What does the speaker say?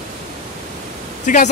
Цига.